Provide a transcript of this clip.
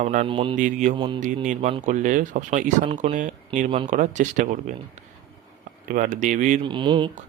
আপনার মন্দির, গৃহমন্দির নির্মাণ করলে সবসময় ঈশান কোণে নির্মাণ করার চেষ্টা করবেন। এবার দেবীর মুখ।